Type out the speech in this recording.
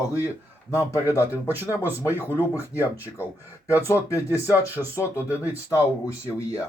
Могли нам передати. Ну, почнемо з моїх улюблених німчиків. 550-600 одиниць таурусів є.